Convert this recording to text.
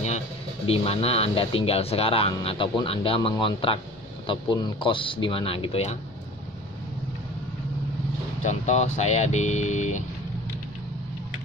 Di mana Anda tinggal sekarang ataupun Anda mengontrak ataupun kos di mana gitu ya. Contoh saya di